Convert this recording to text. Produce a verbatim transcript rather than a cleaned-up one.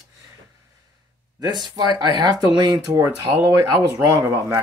This fight, I have to lean towards Holloway. I was wrong about Max.